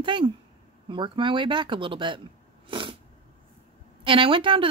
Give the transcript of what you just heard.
Thing. Work my way back a little bit. And I went down to